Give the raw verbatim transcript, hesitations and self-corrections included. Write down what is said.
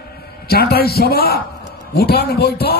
চাটাই সভা, উঠান বৈঠক।